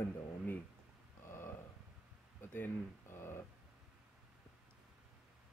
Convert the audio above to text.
Window on me. But then.